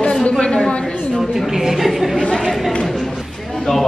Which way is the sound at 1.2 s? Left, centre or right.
Centre.